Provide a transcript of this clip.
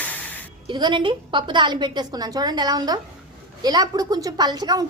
ఇదిగోనండి పప్పు తాలింపు పెట్టేసుకున్నాను. చూడండి ఎలా ఉందో. ఇలా ఇప్పుడు కొంచెం పలచగా.